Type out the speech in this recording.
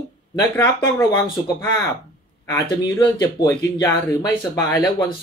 นะครับต้องระวังสุขภาพอาจจะมีเรื่องเจ็บป่วยกินยาหรือไม่สบายและวัน